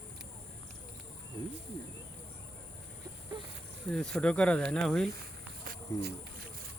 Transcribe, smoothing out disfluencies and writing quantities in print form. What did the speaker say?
ছোট করা যায় না হুইল? হুম।